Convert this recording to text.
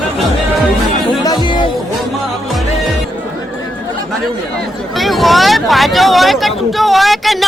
હોય પાછો હોય કે તૂટો હોય કે.